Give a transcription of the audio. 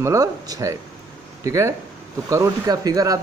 6। ठीक है, तो करोटि का फिगर आप।